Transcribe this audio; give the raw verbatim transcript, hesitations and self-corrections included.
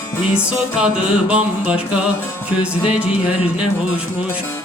İso tadı bambaşka, közde ciğer ne hoşmuş.